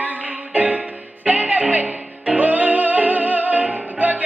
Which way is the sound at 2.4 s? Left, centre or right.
Right.